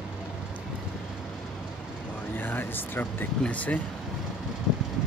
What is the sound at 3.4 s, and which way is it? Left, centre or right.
Speech, left.